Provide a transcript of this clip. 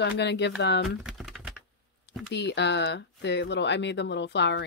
So I'm going to give them the little, I made them little flower